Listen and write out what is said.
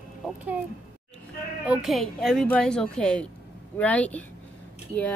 Okay. Okay, everybody's okay, right? Yeah.